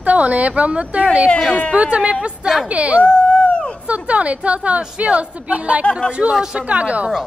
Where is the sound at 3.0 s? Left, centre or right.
Left.